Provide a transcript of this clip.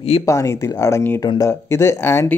ഈ പാനീയത്തിൽ അടങ്ങിയിട്ടുണ്ട്. ഇത് ആന്റി